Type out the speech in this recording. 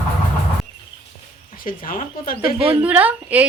আর সে জামার কথা তো বন্ধুরা, এই।